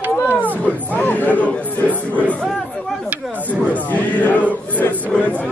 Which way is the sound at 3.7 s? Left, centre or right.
Left.